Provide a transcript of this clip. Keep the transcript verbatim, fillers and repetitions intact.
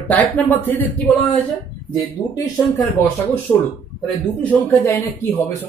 Type number থ্রিতে কি বলা হয়েছে যে দুটি সংখ্যার গসাগু ষোলো। তাহলে দুটি সংখ্যা জানি না কি হবে।